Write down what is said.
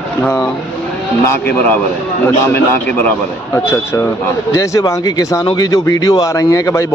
हाँ, ना के बराबर है, ऊना में ना के बराबर है। अच्छा अच्छा। हाँ। जैसे वहाँ के किसानों की जो वीडियो आ रही है कि भाई।